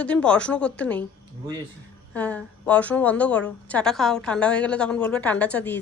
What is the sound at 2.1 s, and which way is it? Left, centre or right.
A woman's voice, centre.